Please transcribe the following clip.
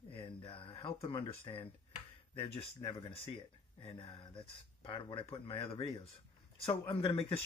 and help them understand. They're just never going to see it. And that's part of what I put in my other videos. So I'm going to make this